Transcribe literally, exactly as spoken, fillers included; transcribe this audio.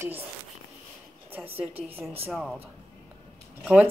Tester these installed. Coincidence?